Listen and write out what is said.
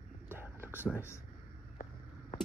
Damn, it looks nice.